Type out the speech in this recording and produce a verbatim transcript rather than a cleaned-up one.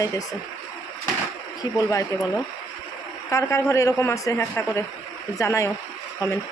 যাইতেছে। কি বলবো আর কি বলো, কার কার ঘরে এরকম আছে একটা করে জানাইও কমেন্ট।